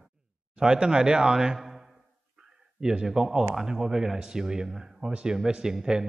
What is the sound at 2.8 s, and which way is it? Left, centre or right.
A man's voice, centre.